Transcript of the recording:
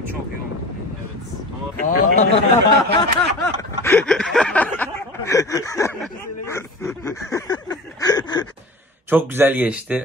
Çok yoğun. Evet. Çok güzel geçti.